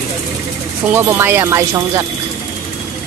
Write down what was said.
Phungo bo maya mai songjak.